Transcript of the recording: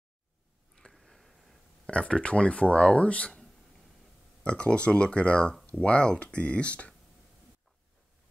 After 24 hours, a closer look at our wild yeast.